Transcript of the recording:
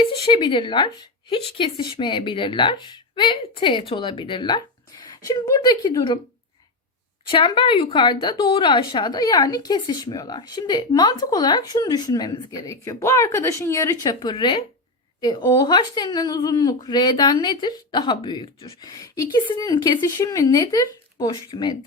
Kesişebilirler, hiç kesişmeyebilirler ve teğet olabilirler. Şimdi buradaki durum çember yukarıda, doğru aşağıda, yani kesişmiyorlar. Şimdi mantık olarak şunu düşünmemiz gerekiyor. Bu arkadaşın yarıçapı R, OH denilen uzunluk R'den nedir? Daha büyüktür. İkisinin kesişimi nedir? Boş kümedir.